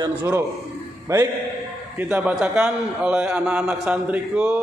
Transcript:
Suro. Baik, kita bacakan oleh anak-anak santriku.